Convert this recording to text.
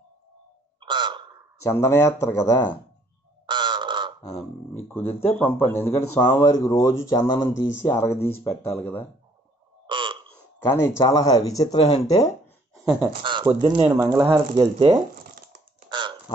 చందనయాత్ర కదా, మీకు కుదిరితే పంపండి. ఎందుకంటే స్వామివారికి రోజు చందనం తీసి అరగదీసి పెట్టాలి కదా. కానీ చాలా విచిత్రం అంటే పొద్దున్న నేను మంగళహారతికి వెళ్తే.